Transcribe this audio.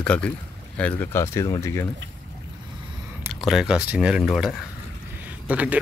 അതൊക്കെ കാസ്റ്റ് ചെയ്ത് കൊണ്ടിരിക്കുകയാണ്. കുറേ കാസ്റ്റിംഗ് ഉണ്ട് അവിടെ. ഇപ്പോൾ കിട്ടിയ.